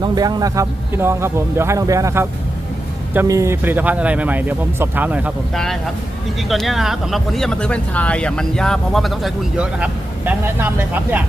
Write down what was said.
น้องแบงค์นะครับพี่น้องครับผมเดี๋ยวให้น้องแบงค์นะครับ จะมีผลิตภัณฑ์อะไรใหม่ๆเดี๋ยวผมสอบถามหน่อยครับผม ได้ครับ จริงๆ ตอนเนี้ยนะฮะสำหรับคนที่จะมาซื้อแฟรนไชส์อ่ะมันยากเพราะว่ามันต้องใช้ทุนเยอะนะครับแบงค์แนะนำเลยครับเนี่ย